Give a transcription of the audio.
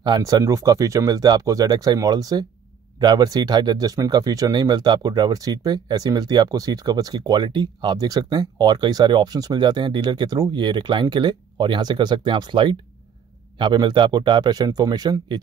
And sunroof का feature मिलता है आपको ZXi model से। Driver seat height adjustment का फीचर नहीं मिलता आपको ड्राइवर सीट पे। ऐसी मिलती है आपको सीट कवर्स की क्वालिटी, आप देख सकते हैं। और कई सारे ऑप्शंस मिल जाते हैं डीलर के थ्रू ये रिक्लाइन के लिए। और यहाँ से कर सकते हैं आप स्लाइड। यहाँ पे मिलता है आपको tyre pressure information. ये।